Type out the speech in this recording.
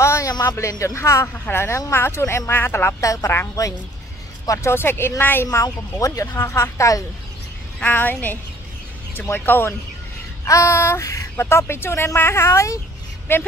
ខ្ញុំមកព្រលានយន្តហោះឥឡូវហ្នឹងមកជូនអេម៉ាត្រឡប់ទៅបារាំងវិញគាត់ចូល check in ណៃម៉ោង9យន្តហោះហោះទៅហើយនេះជាមួយកូនបន្ទាប់ពីជូនអេម៉ាហើយមាន។